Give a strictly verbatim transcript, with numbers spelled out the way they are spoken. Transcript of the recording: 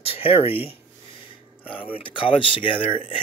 Terry. Uh, we went to college together.